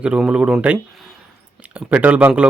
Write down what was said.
రూములు కూడా ఉంటాయి. పెట్రోల్ బంక్లో.